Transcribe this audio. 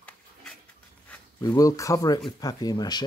We will cover it with papier-mâché.